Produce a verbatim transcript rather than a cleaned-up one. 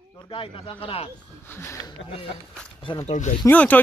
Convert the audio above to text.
Tour guide, nasaan ka na? Saan ang tour guide? Yun, tour.